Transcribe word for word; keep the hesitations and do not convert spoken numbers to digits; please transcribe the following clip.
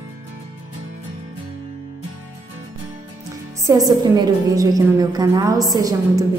Se é seu primeiro vídeo aqui no meu canal, seja muito bem-vindo.